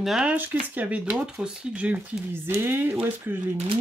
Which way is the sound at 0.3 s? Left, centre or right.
Right.